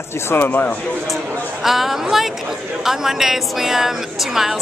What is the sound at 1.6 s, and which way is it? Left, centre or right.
Speech, centre.